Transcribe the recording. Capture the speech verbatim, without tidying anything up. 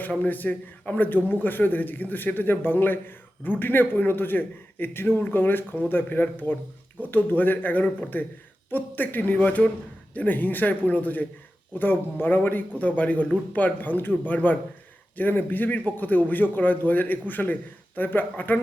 সামনে এসেছে, আমরা জম্মু কাশ্মীরে দেখেছি, কিন্তু সেটা যে বাংলায় রুটিনে পরিণত হচ্ছে এই তৃণমূল কংগ্রেস ক্ষমতায় ফেরার পর গত দু হাজার এগারোর পর থেকে প্রত্যেকটি নির্বাচন যেন হিংসায় পরিণত হচ্ছে। কোথাও মারামারি, কোথাও বাড়িঘর লুটপাট, ভাঙচুর বারবার। যেখানে বিজেপির পক্ষ থেকে অভিযোগ করা হয় দু হাজার একুশ সালে তাদের প্রায় আটান্ন।